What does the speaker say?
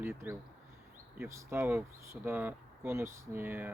літрів і вставив сюди конусні.